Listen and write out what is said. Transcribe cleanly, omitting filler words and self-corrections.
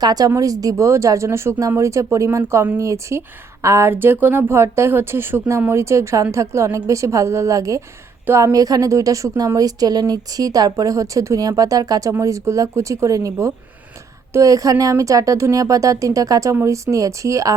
কাঁচামরিচ দিব, যার জন্য শুকনা মরিচের পরিমাণ কম নিয়েছি। আর যে কোনো ভর্তায় হচ্ছে শুকনা মরিচের ঘ্রাণ থাকলে অনেক বেশি ভালো লাগে। তো আমি এখানে দুইটা শুকনা মরিচ টেলে নিচ্ছি। তারপরে হচ্ছে ধনিয়া পাতা আর কাঁচামরিচগুলো কুচি করে নিব। তো এখানে আমি 4টা ধনিয়া পাতা আর 3টা কাঁচামরিচ নিয়েছি।